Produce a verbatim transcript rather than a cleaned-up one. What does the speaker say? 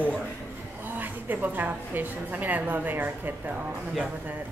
Oh, I think they both have applications. I mean, I love ARKit though. I'm in Yeah. love with it.